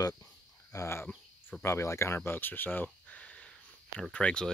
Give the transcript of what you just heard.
For probably like $100 or so, or Craigslist.